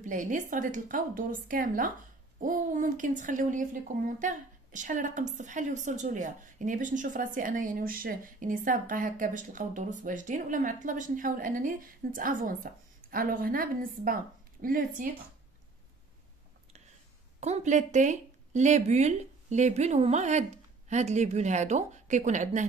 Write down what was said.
Playlist غادي تلقاو الدروس كاملة، وممكن تخليو لي في les commentaires شحال رقم الصفحة اللي وصلتوا ليها، يعني باش نشوف راسي أنا يعني واش يعني سابقه هكا باش تلقاو الدروس واجدين ولا معطلة باش نحاول انني نت avança. Alors هنا بالنسبة le titre، complétez les bulles. Les bulles هما هاد les bulles هادو كيكون عندنا.